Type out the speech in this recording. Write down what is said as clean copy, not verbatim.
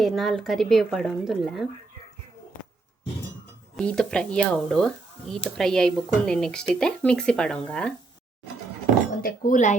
ನಾಲ್ ಕರಿಬೇವು ಪಾಡೊಂದುಲ್ಲ. ಈತ ಫ್ರೈ ಆವೊಡು. ಈತ ಫ್ರೈ ಆಯಿ ಬೊಕ್ಕ ಉಂದೆನ್ ನೆಕ್ಸ್ಟ್ ಇತ್ತೆ ಮಿಕ್ಸಿ ಪಾಡೊಂಗ. ಒಂತೆ ಕೂಲ್.